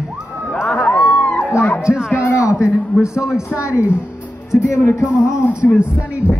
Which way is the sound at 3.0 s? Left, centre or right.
Left.